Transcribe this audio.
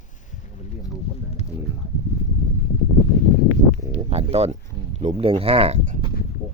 มันเลี้ยงลูกมันได้ โอ้1,000 ต้น หลุมหนึ่งห้า